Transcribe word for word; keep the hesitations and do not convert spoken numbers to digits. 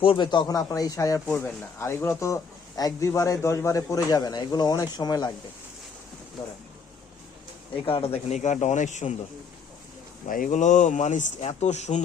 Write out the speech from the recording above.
পরবে তখন আপনারা এই শাড়ি আর পরবেন না। আর এগুলো তো এক দুইবারে দশ বারে পরে যাবে না, এগুলো অনেক সময় লাগবে। ধরেন এই কালারটা দেখেন, এই কালারটা অনেক সুন্দর ভাই, এগুলো মানে এত সুন্দর।